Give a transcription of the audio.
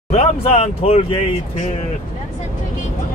불암산 톨게이트. 불암산 톨게이트.